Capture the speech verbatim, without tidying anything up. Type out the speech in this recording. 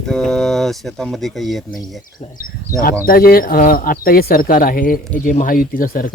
तर शेतामध्ये काही येत नाही आहे. आत्ता जे अ, आत्ता जे सरकार आहे, जे महायुतीचं सरकार.